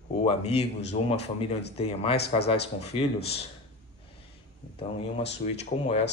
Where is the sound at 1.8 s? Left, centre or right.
Centre.